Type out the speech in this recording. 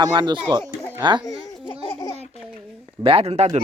రాముగాని చూసుకో. బ్యాట్ ఉంటుంది.